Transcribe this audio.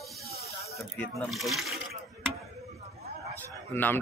এটা ভিয়েতনাম কই। নাম।